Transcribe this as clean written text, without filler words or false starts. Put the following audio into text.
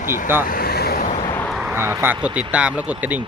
กิก็ ฝากกดติดตามและกดกระดิ่ง